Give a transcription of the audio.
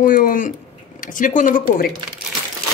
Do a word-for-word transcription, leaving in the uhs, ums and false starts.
Силиконовый коврик.